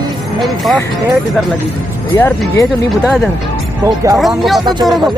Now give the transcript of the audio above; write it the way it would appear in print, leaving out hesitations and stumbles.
मेरी first date इधर लगी थी। यार तो ये तो नहीं बता इधर। तो क्या आपको पता चलेगा?